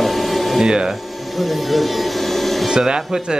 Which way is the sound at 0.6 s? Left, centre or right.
Centre.